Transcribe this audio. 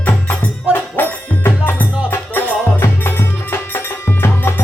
ওরে ভক্তি দিলাম নত। আমার।